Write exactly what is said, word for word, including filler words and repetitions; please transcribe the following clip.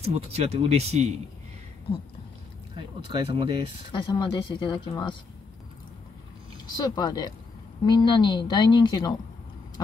つもと違って嬉しい。うん。はい、お疲れ様です。お疲れ様です。いただきます。スーパーでみんなに大人気の。